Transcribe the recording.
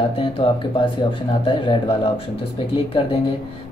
आते हैं तो आपके पास ये ऑप्शन आता है रेड वाला ऑप्शन, तो इस पर क्लिक कर देंगे।